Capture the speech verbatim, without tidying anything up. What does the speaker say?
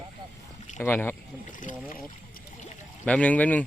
แล้วก่อนนะครับ แป๊บนึงแป๊บนึง